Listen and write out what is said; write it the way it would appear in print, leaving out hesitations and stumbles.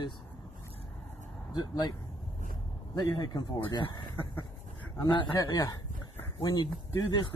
Is just like, let your head come forward, yeah. I'm not, yeah. When you do this,